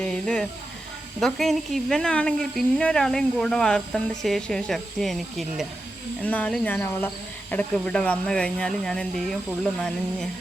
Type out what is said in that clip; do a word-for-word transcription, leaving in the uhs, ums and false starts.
ഇത് ഇതൊക്കെ എനിക്ക് ഇവനാണെങ്കിൽ പിന്നെ ഒരാളെയും കൂടെ വളർത്തേണ്ട ശേഷിയും ശക്തിയും എനിക്കില്ല. എന്നാലും ഞാൻ അവളെ ഇടയ്ക്ക് ഇവിടെ വന്നു കഴിഞ്ഞാൽ ഞാൻ എന്ത് ചെയ്യും, ഫുള്ള് നനഞ്ഞ്.